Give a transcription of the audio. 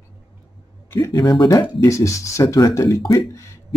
Okay, remember that this is saturated liquid.